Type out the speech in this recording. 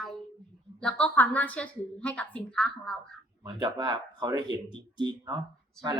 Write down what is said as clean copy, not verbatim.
แล้วก็ความน่าเชื่อถือให้กับสินค้าของเราค่ะ เหมือนกับว่าเขาได้เห็นจริงๆเนาะ ใช่ ว่า